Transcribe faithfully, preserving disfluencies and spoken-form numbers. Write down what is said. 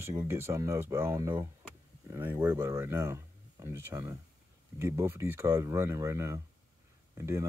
Should go get something else, but I don't know. And I ain't worried about it right now. I'm just trying to get both of these cars running right now. And then